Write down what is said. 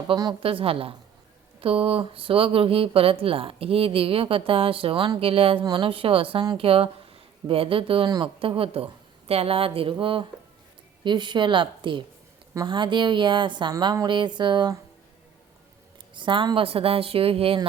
शापमुक्त झाला. तो स्वगृही परतला. ही दिव्यकथा श्रवण केल्यास मनुष्य असंख्य व्याधीतून मुक्त होतो. त्याला दीर्घायुष्य लाभते. महादेव या सांबामुळेच सांब सदाशिव हे.